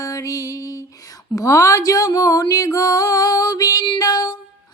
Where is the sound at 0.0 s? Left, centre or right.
Left.